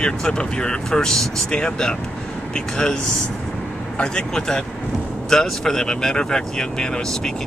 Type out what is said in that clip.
Your clip of your first stand-up, because I think what that does for them, a matter of fact, the young man I was speaking